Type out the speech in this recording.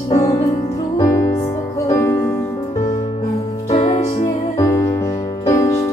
Nowych dróg spokojnych, ale wcześniej jeszcze.